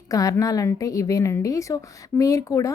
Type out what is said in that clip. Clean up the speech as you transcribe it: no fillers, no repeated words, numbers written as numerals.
కారణాలంటే ఇవేనండి. సో మీరు కూడా.